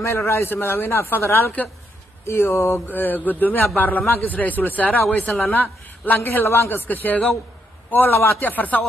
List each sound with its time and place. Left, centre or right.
0.0 s a man's voice: left
2.9 s a man's voice: left
6.4 s a man's voice: left